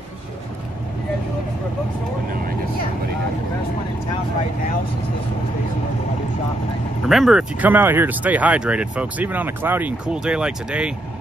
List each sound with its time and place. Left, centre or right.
7.1 s speech: centre